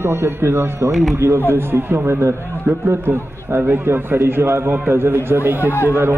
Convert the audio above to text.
Dans quelques instants, et Woody Love dessus qui emmène le peloton avec un très léger avantage avec Jamaïcaine des Vallons.